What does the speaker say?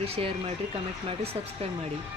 Share ಮಾಡಿರಿ, comment ಮಾಡಿರಿ, subscribe ಮಾಡಿ.